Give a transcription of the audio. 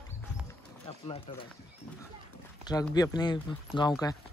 अपना truck. Truck भी अपने गांव का है।